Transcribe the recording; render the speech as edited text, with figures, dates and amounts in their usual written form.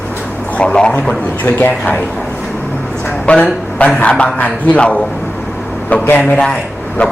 ขอร้องให้คนอื่นช่วยแก้ไข ใช่ เพราะฉะนั้นปัญหาบางอันที่เราแก้ไม่ได้เรา